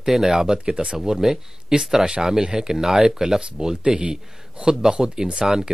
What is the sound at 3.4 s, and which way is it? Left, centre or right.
Speech, right.